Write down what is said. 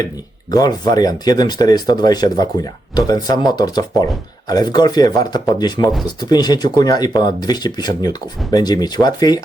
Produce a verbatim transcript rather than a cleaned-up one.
Golf wariant jeden cztery sto dwadzieścia dwa kunia. To ten sam motor co w Polo, ale w Golfie warto podnieść moc do stu pięćdziesięciu kunia i ponad dwieście pięćdziesiąt niutków. Będzie mieć łatwiej,